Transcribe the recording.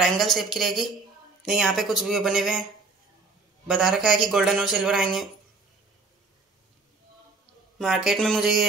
Triangle shape की रहेगी। यहाँ पे कुछ भी बने हुए हैं, बता रखा है कि गोल्डन और सिल्वर आएंगे। मार्केट में मुझे ये।